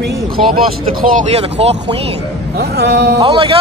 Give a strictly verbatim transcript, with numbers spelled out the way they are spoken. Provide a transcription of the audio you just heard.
Claw Boss, the Claw, yeah, the Claw Queen. Uh-oh. Oh my God.